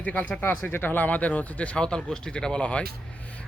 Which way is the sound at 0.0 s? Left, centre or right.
Centre.